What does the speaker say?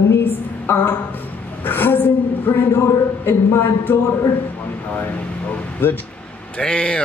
Niece, aunt, cousin, granddaughter, and my daughter. The Damn.